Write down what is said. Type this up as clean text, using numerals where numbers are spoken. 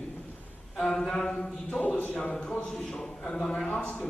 And then he told us he had a grocery shop, and then I asked him.